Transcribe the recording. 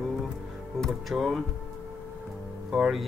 Google Chrome. For